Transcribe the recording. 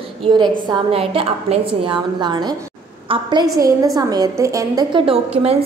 ഈ ഒരു എക്സാമിനായിട്ട് അപ്ലൈ ചെയ്യാവുന്നതാണ്. അപ്ലൈ ചെയ്യുന്ന സമയത്ത് എന്തൊക്കെ ഡോക്യുമെൻറ്റ്സ്